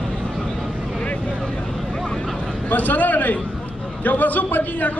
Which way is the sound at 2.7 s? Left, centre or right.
Left.